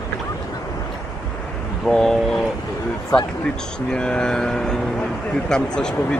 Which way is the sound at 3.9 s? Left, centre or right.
Centre.